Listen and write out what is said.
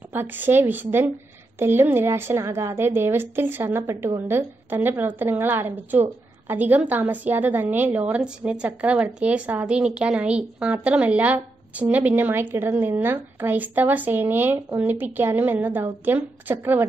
പക്ഷേ വിശുദ്ധൻ തെല്ലും നിരാശനാകാതെ ദൈവത്തിൽ ശരണപ്പെട്ടുകൊണ്ട് തന്റെ പ്രവർത്തനങ്ങൾ ആരംഭിച്ചു. അധികം താമസിയാതെ തന്നെ ലോറൻസിന് ചക്രവർത്തിയെ സ്വാധീനിക്കാനായി. മാത്രമല്ല, ഛിന്നഭിന്നമായി കിടന്നിരുന്ന ക്രൈസ്തവ സേനയെ ഒന്നിപ്പിക്കാനും എന്ന ദൗത്യം ചക്രവർത്തി.